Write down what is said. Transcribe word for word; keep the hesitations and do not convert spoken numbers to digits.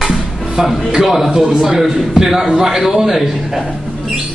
Thank God, I thought we were going to play that racket all night.